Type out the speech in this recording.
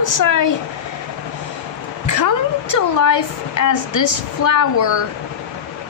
Once I come to life as this flower.